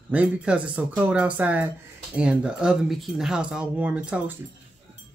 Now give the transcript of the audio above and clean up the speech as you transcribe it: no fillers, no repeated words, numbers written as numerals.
Maybe because it's so cold outside and the oven be keeping the house all warm and toasty.